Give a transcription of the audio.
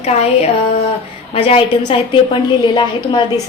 काय माझे आयटम्स आहेत ते पण लिहिलेलं आहे, तुम्हाला दिसत.